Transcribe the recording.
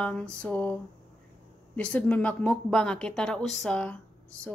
So lisod man magmukbang nga kita ra usa. So.